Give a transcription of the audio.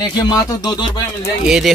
देखिए मात्र 2-2 रुपए में मिल जाएंगे। ये।